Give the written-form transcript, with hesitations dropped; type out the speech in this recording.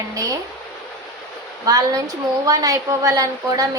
అండి. వాళ్ళ నుంచి మూవ్ ఆన్ అయిపోవాలని కూడా.